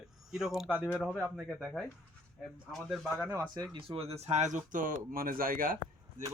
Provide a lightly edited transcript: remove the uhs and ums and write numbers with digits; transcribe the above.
কিরকম কাঁদি বের হবে আপনাকে দেখাই। আমাদের বাগানেও আছে কিছু ওই যে ছায়াযুক্ত মানে জায়গা।